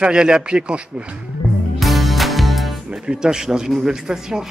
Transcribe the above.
Y aller à pied quand je peux. Mais putain, je suis dans une nouvelle station.